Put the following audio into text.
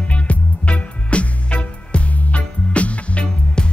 (no speech)